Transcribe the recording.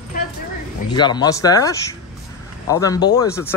You got a mustache? All them boys that say